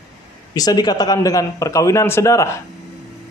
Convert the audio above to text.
Bisa dikatakan dengan perkawinan sedarah.